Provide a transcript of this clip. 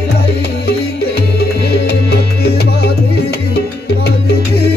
लाई के। मत वाली।